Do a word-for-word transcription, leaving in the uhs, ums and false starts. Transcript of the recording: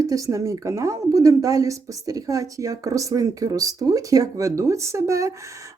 Підписуйтесь на мій канал, будемо далі спостерігати, як рослинки ростуть, як ведуть себе.